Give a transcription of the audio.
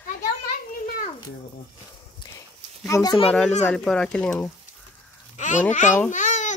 Cadê o mais limão? Vamos embora, olha os alho poró, que lindo. Bonitão.